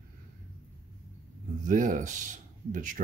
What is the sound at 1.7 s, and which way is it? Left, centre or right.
Speech, right.